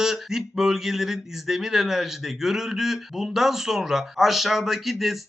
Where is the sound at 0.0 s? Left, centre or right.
Centre.